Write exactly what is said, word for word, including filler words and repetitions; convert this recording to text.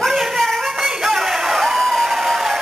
What do you say with me?